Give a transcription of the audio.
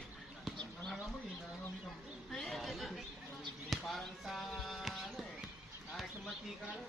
Nangangamoy, nangangamoy kami. Parang sa ano eh. Kahit sa mantika lang.